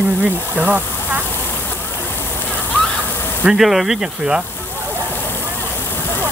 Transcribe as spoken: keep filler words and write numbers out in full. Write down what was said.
วิ่งวิ่งจะรอด วิ่งได้เลยวิ่งอย่างเสือ